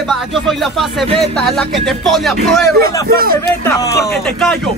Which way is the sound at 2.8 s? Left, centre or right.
Right.